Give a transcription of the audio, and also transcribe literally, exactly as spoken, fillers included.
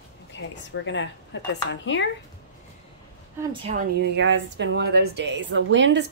Okay, so we're gonna put this on here. I'm telling you, you guys, it's been one of those days. The wind is